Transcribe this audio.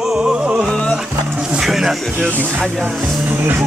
그날은 사냥.